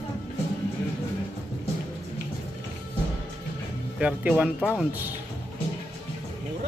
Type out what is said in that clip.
31 pounds.